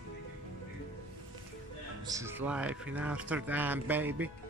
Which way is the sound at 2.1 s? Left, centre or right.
Centre.